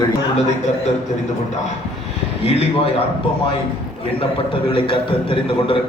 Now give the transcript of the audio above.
உள்ளதை கர்த்தர் தெரிந்து கொண்டார். இழிவாய் அற்பமாய் எண்ணப்பட்டவைகளை கர்த்தர் தெரிந்து கொண்டிருக்கிறார்.